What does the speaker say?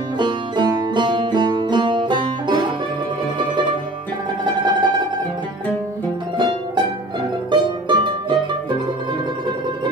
(no speech)